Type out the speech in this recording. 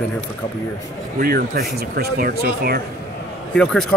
Been here for a couple years. What are your impressions of Chris Clark so far? You know, Chris Clark.